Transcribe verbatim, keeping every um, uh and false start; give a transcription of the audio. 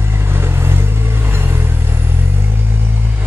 (no speech)